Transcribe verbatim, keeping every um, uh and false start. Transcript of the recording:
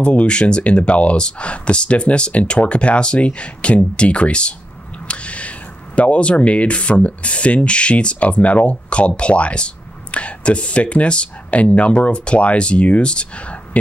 Convolutions in the bellows, the stiffness and torque capacity can decrease. Bellows are made from thin sheets of metal called plies. The thickness and number of plies used